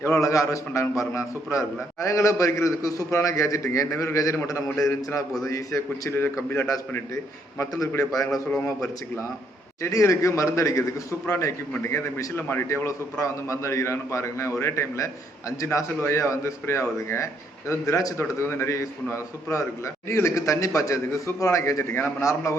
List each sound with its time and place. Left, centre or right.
0.0 s a man's voice: left
9.8 s a man's voice: left
12.6 s a man's voice: left
18.2 s a man's voice: left